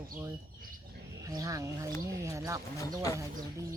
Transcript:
ลูกเอ้ย ให้หั่งให้มีให้ร่ำให้รวย ให้อยู่ดี